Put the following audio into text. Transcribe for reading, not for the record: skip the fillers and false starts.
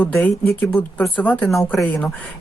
Людей, які будуть працювати на Україну.